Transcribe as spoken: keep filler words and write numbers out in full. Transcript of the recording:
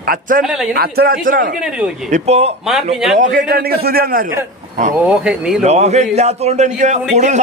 അച്ഛൻ അല്ലല്ല, എനിക്ക് അച്ഛൻ അച്ഛനാണ്. ഇപ്പോ ലോഹ സ്തുതി തന്നായിരുന്നു. ലോഹ ഇല്ലാത്തതുകൊണ്ട് എനിക്ക് കൂടുതൽ.